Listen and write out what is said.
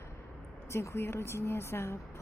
Dziękuję rodzinie za